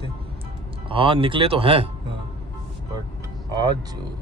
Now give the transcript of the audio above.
हाँ निकले तो हैं, बट आज।